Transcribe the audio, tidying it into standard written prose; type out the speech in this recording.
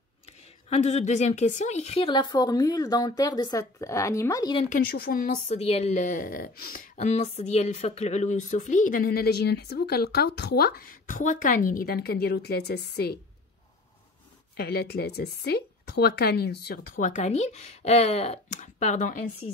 غندوزو deuxième question: écrire la formule dentaire de cet animal. إذا كنشوفوا النص ديال الفك العلوي والسفلي. إذا هنا لا جينا نحسبوا كنلقاو 3 3 canines. إذا كنديروا 3 C على 3 C، 3 canines sur 3 canines، pardon.